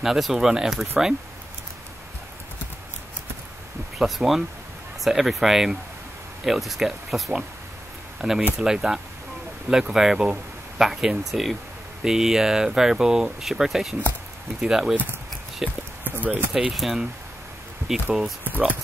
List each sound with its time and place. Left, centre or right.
0.0 s speech: centre
4.0 s speech: centre
16.0 s speech: right
16.7 s speech: centre